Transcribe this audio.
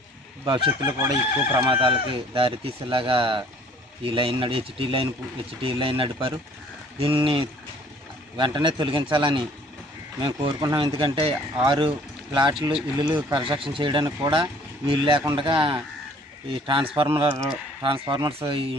భవిష్యత్తులో కూడా ఎక్కువ ప్రమాదాలకి దారితీసేలాగా ఈ line HT line నడిపారు. దీన్ని వెంటనే తొలగించాలని మేము కోరుకుంటున్నాం. ఎందుకంటే 6 ఫ్లాట్లు ఇల్లులు కన్స్ట్రక్షన్ చేయడానికి కూడా వీలు లేకుండా ఈ ట్రాన్స్ఫార్మర్స్.